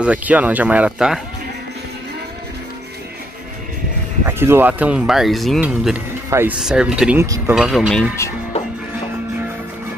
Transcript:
Aqui, ó, onde a Mayara tá. Aqui do lado tem um barzinho que serve drink, provavelmente.